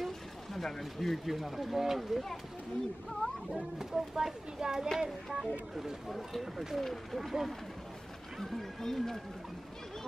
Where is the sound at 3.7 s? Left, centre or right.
Centre.